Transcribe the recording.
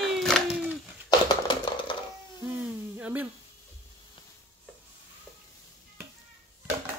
Ambil.